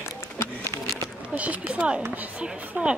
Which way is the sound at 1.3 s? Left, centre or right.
Right.